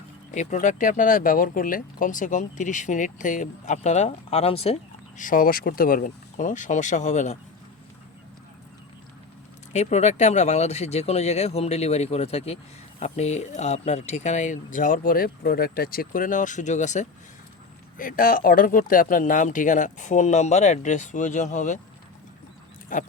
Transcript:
এই প্রোডাক্টটি আপনারা ব্যবহার করলে কমসে কম 30 মিনিট থেকে আপনারা আরামসে সহবাস করতে পারবেন, কোনো সমস্যা হবে না। এই প্রোডাক্টটি আমরা বাংলাদেশের যে কোনো জায়গায় হোম ডেলিভারি করে থাকি। আপনি আপনার ঠিকানায় যাওয়ার পরে প্রোডাক্টটা চেক করে নেওয়ার সুযোগ আছে। এটা অর্ডার করতে আপনার নাম, ঠিকানা, phone number, address প্রয়োজন হবে।